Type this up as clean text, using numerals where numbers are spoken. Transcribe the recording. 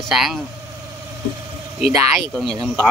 Sáng đi đáy con nhìn không rõ.